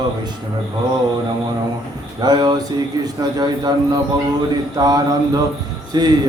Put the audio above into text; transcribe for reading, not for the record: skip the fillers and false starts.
বৈষ্ণবেভ্যো নমো নমঃ। জয় শ্রীকৃষ্ণ চৈতন্য প্রভু নিত্যানন্দ শ্রী।